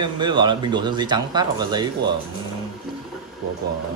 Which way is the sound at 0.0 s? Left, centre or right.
Centre.